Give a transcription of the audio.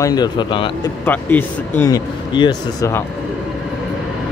欢迎流出档案，111年1月14号。